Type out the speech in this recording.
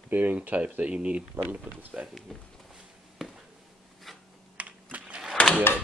bearing type that you need. I'm going to put this back in here. Yeah.